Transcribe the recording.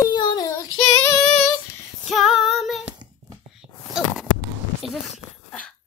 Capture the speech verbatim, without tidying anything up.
Coming. Oh, is this? Uh,